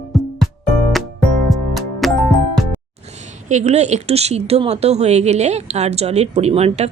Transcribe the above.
এগুলো একটু সিদ্ধ মতো হয়ে গেলে আর জলের পরিমাণটা